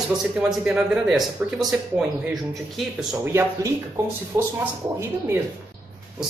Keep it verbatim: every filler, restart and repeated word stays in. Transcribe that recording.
Você ter uma desempenadeira dessa, porque você põe o rejunte aqui, pessoal, e aplica como se fosse massa corrida mesmo.